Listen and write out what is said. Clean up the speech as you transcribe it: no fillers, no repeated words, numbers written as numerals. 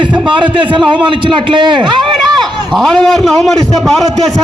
భారతదేశాన్ని అవమానించినట్లే. ఆడవారిని అవమానిస్తే భారతదేశాన్ని.